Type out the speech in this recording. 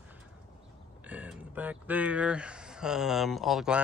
And back there, all the glass.